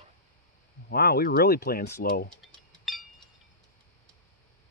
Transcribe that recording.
Wow, we're really playing slow.